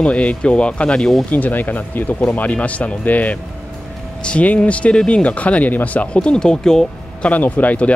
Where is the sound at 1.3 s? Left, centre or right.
Left.